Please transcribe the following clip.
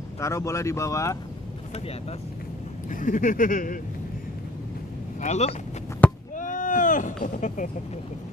Taruh bola di bawah. Masa di atas? Lalu. Wow.